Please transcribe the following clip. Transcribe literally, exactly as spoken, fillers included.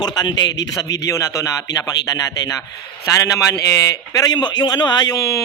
Importante dito sa video na to na pinapakita natin na sana naman eh, pero yung yung ano ha, yung.